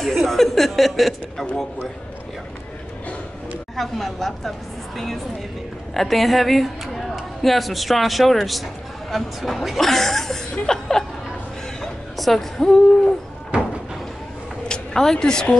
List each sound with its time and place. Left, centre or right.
0.0 s a woman's voice: centre
3.7 s a woman's voice: centre
11.8 s music: centre
13.5 s a sound: right
14.7 s speech: centre